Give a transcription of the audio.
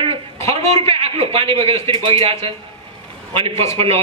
खर्बौँ रुपियाँ आफ्नो पानी बगे जसरी बगिरहेछ। अनि 55।